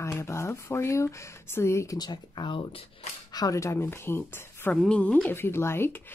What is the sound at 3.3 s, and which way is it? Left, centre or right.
Speech, left.